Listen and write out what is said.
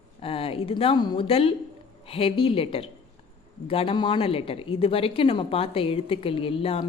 இதுதான் முதல் heavy letter, கனமான லெட்டர். இது வரைக்கும் நம்ம பார்த்த எழுத்துக்கள் எல்லாமே.